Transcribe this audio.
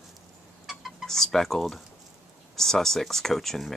Speckled Sussex Cochin.